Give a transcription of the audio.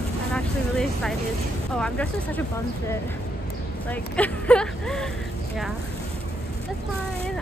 I'm actually really excited. Oh, I'm dressed in such a bum fit. Like, yeah. That's fine.